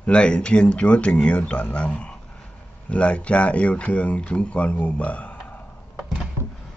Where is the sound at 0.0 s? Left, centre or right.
Centre.